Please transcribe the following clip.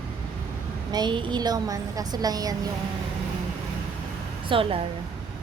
May ilaw man, kaso lang yan yung solar.